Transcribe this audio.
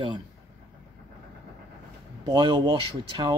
Going. Boil wash with towel.